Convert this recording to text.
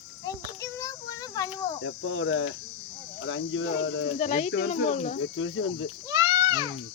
எப்போ ஒரு 5 ஒரு இந்த லைட் இன்னும் போடல. 8 வருஷம் வந்து. ஆமாங்க.